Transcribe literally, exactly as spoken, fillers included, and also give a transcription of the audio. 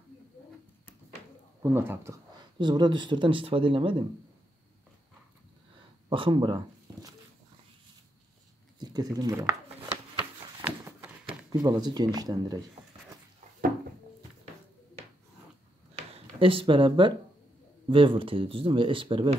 Bunu da tapdıq. Düzdür, burada düsturdan istifadə eləmədim. Baxın bura. Diqqət edin bura. Bir balaca genişləndirək. S bərabər V vur T-dir, düzdürmü? Və S bərabər.